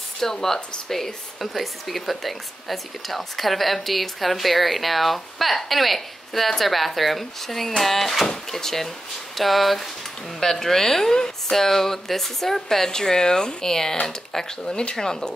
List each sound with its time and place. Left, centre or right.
0.2 s speech: centre
10.4 s speech: centre; by 15.0 s left
15.0 s speech: centre